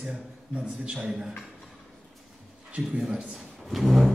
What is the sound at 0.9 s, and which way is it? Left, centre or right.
Speech, centre.